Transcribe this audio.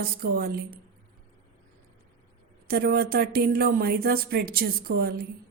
రాసుకోవాలి. తర్వాత టిన్లో మైదా స్ప్రెడ్ చేసుకోవాలి.